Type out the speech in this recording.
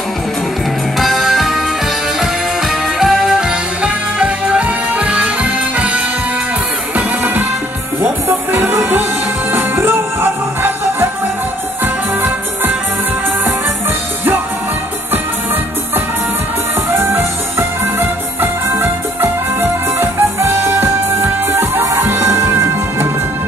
วงดนตรีลูกทุ่งรุ่งอรุณเอนเตอร์เทนเมนต์ ยก